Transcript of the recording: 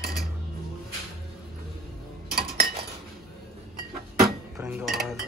Prendo il